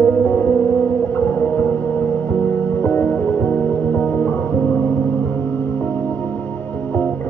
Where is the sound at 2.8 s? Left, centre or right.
Left.